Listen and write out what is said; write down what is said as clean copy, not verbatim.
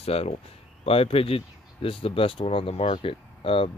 Saddle. My opinion, this is the best one on the market.